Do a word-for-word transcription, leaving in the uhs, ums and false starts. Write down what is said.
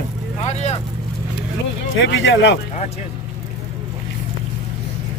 છે બીજા લાવ.